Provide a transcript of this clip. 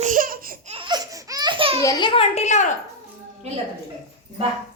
ಎಲ್ಲಿಗೂ ಹೊಂಟಿಲ್ಲ ಅವರು. ಇಲ್ಲ, ಬಾ.